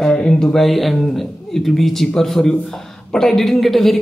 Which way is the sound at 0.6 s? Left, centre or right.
Centre.